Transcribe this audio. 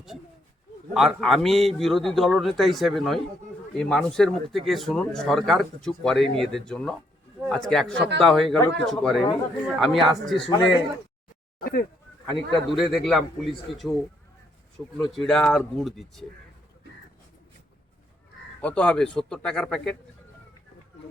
উচিত। আর আমি বিরোধী দলনেতা হিসেবে নয়, এই মানুষের মুখ থেকে শুনুন, সরকার কিছু করেনি এদের জন্য। আজকে এক সপ্তাহ হয়ে গেল কিছু করেনি। আমি আসছি শুনে খানিকটা দূরে দেখলাম পুলিশ কিছু শুকনো চিড়া আর গুড় দিচ্ছে। কত হবে? 70 টাকার প্যাকেট।